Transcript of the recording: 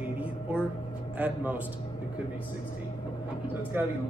80, or at most it could be 60. So it's got to be